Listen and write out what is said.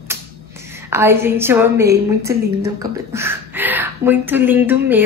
Ai, gente, eu amei. Muito lindo o cabelo. Muito lindo mesmo.